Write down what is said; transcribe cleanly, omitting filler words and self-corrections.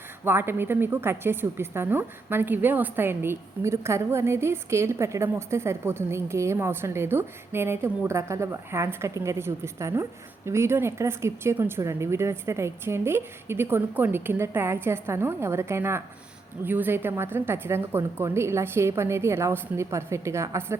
వాటి మీద మీకు కట్ చేసి చూపిస్తాను. మనకి ఇవే వస్తాయండి. మీరు కర్వ్ అనేది స్కేల్ పెట్టడం వస్తే సరిపోతుంది, ఇంకేం అవసరం లేదు. నేనైతే 3 రకాల హ్యాండ్స్ కటింగ్ అయితే చూపిస్తాను. వీడియోని ఎక్కడ స్కిప్ చేయకుండా చూడండి. వీడియో నచ్చితే లైక్ చేయండి. ఇది కొనుక్కోండి, కింద ట్యాగ్ చేస్తాను. ఎవరికైనా యూజ్ అయితే మాత్రం ఖచ్చితంగా కొనుక్కోండి. ఇలా షేప్ అనేది ఎలా వస్తుంది పర్ఫెక్ట్గా, అసలు.